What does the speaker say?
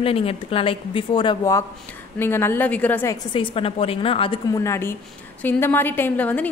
நீங்கள் எடுத்துக்கலாம். Like before a walk, நீங்கள் நல்லா விகரஸாக எக்ஸசைஸ் பண்ண போகிறீங்கன்னா அதுக்கு முன்னாடி. ஸோ இந்த மாதிரி டைமில் வந்து நீங்கள்.